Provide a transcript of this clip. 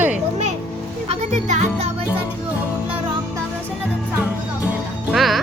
Mummy, अगं ते दात दाबायचा आणि जो कुठला रॉंग दाबला असेल ना, तर चावतो आपल्याला. हा.